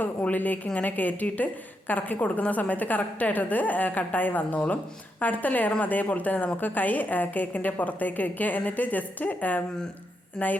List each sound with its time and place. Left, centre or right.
0.0 s a woman's voice: left